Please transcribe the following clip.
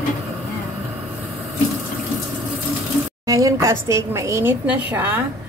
Ayan. Ngayon, kastig, mainit na siya.